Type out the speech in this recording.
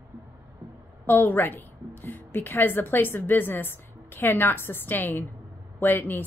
already because the place of business cannot sustain what it needs.